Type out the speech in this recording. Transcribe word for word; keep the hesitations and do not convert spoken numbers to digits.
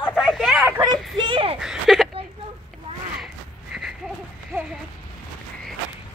It's right there. I couldn't see it. It's like so flat.